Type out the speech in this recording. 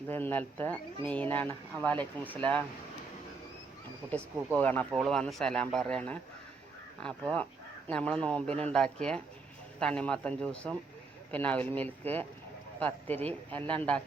ഇത് ഇന്നലത്തെ മീനാണ്. വാലൈക്കും സലാം. കുട്ടി സ്കൂളിൽ പോവുകയാണ്. അപ്പോൾ ഓള് വന്ന് സലാം പറയാണ്. അപ്പോൾ നമ്മൾ നോമ്പിനുണ്ടാക്കിയ തണ്ണിമത്തൻ ജ്യൂസും പിന്നെ അവിൽ മിൽക്ക്, പത്തിരി എല്ലാം ഉണ്ടാക്കി.